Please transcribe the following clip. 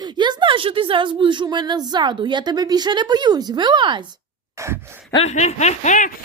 Я знаю, що ти зараз будеш у мене ззаду. Я тебе більше не боюсь. Вилазь.